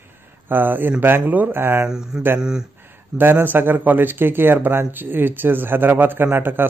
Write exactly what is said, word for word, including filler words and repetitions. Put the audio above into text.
uh, in Bangalore, and then Dayananda Sagar College K K R branch, which is Hyderabad, Karnataka.